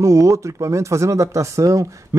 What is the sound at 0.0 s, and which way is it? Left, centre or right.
Speech, right.